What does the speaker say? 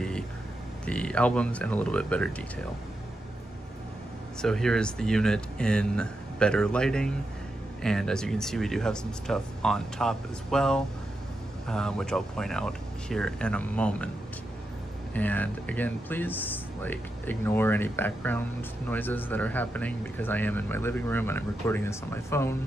The albums in a little bit better detail. So here is the unit in better lighting, and as you can see, we do have some stuff on top as well, which I'll point out here in a moment. And again, please ignore any background noises that are happening because I am in my living room and I'm recording this on my phone.